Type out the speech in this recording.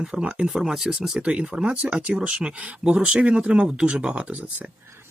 Інформацію, в смислі той інформацію, а ті грошми. Бо грошей він отримав дуже багато за це.